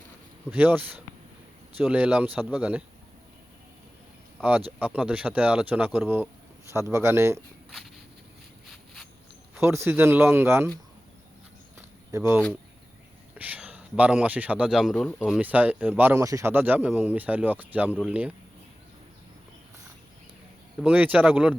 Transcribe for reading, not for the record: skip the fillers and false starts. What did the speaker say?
Viewers, চলে এলাম ছাদ বাগানে। আজ আপনাদের সাথে আলোচনা করব ছাদ বাগানে four season long গান এবং 12 মাসি সাদা জামরুল ও 12 মাসি সাদা জাম এবং মিসাইল ওয়াক্স জামরুল নিয়ে। এবং এই চারাগুলোর